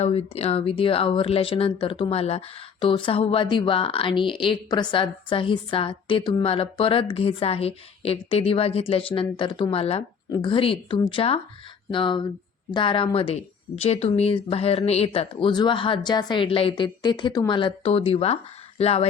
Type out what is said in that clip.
विधी आवरल्याच्या नंतर तुम्हाला तो सहावा दिवा आणि एक प्रसादचा हिस्सा ते तुम्हाला परत घ्यायचा आहे. एक ते दिवा घेतल्याच्या नंतर तुम्हाला घरी तुमच्या दारामध्ये जे तुम्ही बाहेरने येतात, उजवा हात ज्या साईडला येते तेथे तुम्हाला तो दिवा लावायचा.